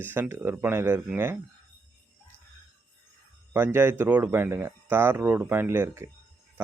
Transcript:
Send விற்பனையில் இருக்குங்க. Panchayat road பாயிண்ட்டுங்க. தார் ரோடு பாயிண்ட்லேயே இருக்குது.